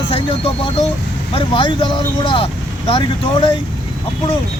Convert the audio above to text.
సైన్యంతో పాటు మరి వాయుదళాలు కూడా దానికి తోడై అప్పుడు.